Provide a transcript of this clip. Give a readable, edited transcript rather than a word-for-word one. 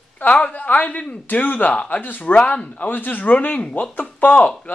I didn't do that. I just ran. I was just running. What the fuck?